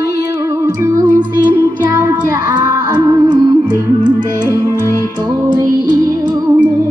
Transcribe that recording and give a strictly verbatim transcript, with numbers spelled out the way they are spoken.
Yêu thương xin trao trả ân tình về người tôi yêu mến.